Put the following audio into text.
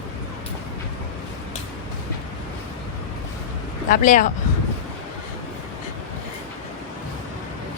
รับแล้ว